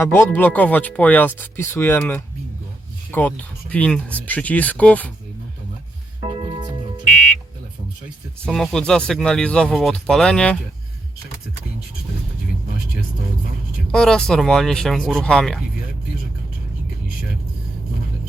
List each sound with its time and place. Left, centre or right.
0.0 s speech: centre
6.3 s music: centre
8.4 s speech: centre
13.9 s speech: centre